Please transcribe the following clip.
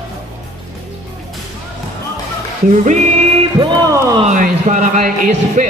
3 points para kay Ispe.